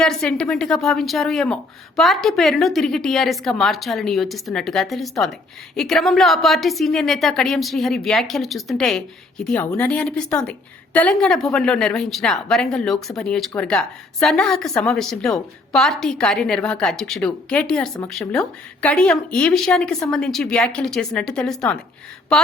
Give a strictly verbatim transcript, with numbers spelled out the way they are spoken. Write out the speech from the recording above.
Sentiment గా భావించారు ఏమో, పార్టీ పేరును తిరిగి టీఆర్ఎస్ గా మార్చాలని యోచిస్తున్నట్టుగా తెలుస్తోంది. ఈ క్రమంలో ఆ పార్టీ సీనియర్ నేత కడియం శ్రీహరి వ్యాఖ్యలు చూస్తుంటే ఇది అవునని అనిపిస్తోంది. తెలంగాణ భవన్లో నిర్వహించిన వరంగల్ లోక్సభ నియోజకవర్గ సన్నాహక సమావేశంలో పార్టీ కార్యనిర్వాహక అధ్యక్షుడు కేటీఆర్ సమక్షంలో కడియం ఈ విషయానికి సంబంధించి వ్యాఖ్యలు చేసినట్టు తెలుస్తోంది.